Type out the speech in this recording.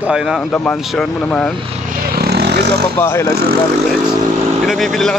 Tayo na ang The Mansion mo naman. Guys, pabahay lang sila namin, guys. Pinabibili lang.